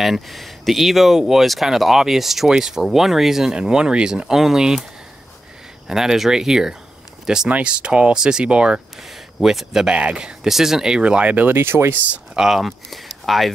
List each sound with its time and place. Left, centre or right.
0.0 s speech: centre
5.9 s speech: centre
7.4 s speech: centre
9.4 s speech: centre
9.8 s speech: centre
11.5 s speech: right
12.4 s speech: centre